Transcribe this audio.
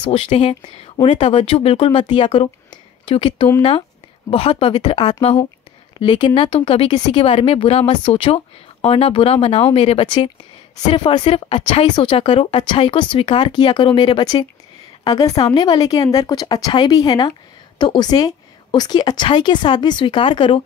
सोचते हैं, उन्हें तवज्जो बिल्कुल मत दिया करो, क्योंकि तुम ना बहुत पवित्र आत्मा हो। लेकिन ना तुम कभी किसी के बारे में बुरा मत सोचो और ना बुरा मनाओ मेरे बच्चे। सिर्फ और सिर्फ अच्छा ही सोचा करो, अच्छाई को स्वीकार किया करो मेरे बच्चे। अगर सामने वाले के अंदर कुछ अच्छाई भी है ना, तो उसे उसकी अच्छाई के साथ भी स्वीकार करो।